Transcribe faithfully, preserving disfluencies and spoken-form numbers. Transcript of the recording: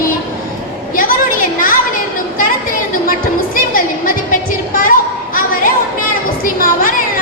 எவருடைய நாவிலிருந்தும் கரத்திலிருந்தும் மற்ற முஸ்லிம்கள் நிம்மதி பெற்றிருப்பாரோ அவரே உண்மையான முஸ்லீம் ஆவார். என.